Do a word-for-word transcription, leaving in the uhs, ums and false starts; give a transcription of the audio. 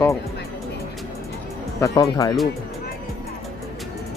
กล้อง ตากล้องถ่ายรูป